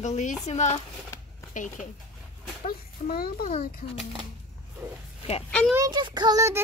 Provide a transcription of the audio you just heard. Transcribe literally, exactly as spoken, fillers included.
Bellissima baking. Okay. And we just color this.